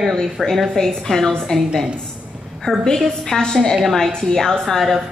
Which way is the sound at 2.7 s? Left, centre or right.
Centre.